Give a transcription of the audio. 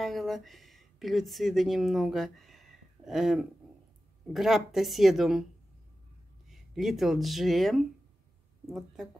Пелюцида немного. Граптоседум Little Gem. Вот такой.